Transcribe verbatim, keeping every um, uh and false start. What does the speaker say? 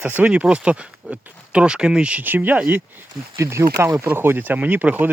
Свині просто е, трошки нижчі, ніж я, і під гілками проходять, а мені приходиться.